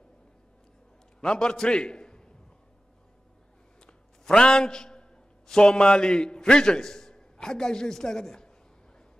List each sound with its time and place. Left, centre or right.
1.2 s a man's voice: centre
3.8 s a sound: centre
5.5 s a man's voice: centre